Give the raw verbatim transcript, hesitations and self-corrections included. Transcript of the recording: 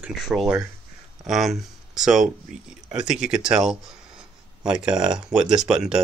Controller. Um, so I think you could tell like uh, what this button does.